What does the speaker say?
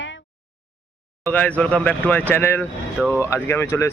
Guys, welcome back to my channel. তো আজকে আমি চলে